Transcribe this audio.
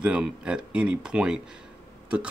them at any point. The